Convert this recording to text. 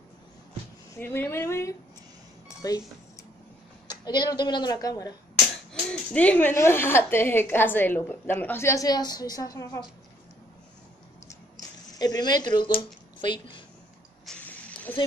Mira, mira, mira, mira. Ahí. Es que yo no estoy mirando la cámara. Dime, no me dejaste hacerlo. Dame. Así, así, así, así, así, más fácil. El primer truco fue. Ese.